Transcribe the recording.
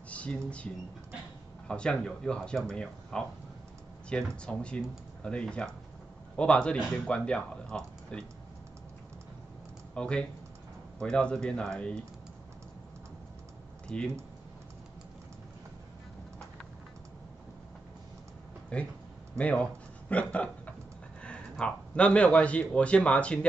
心情好像有，又好像没有。好，先重新 play 一下，我把这里先关掉好了哈，这里 OK，回到这边来，停。哎，没有。好，那没有关系，我先把它清掉。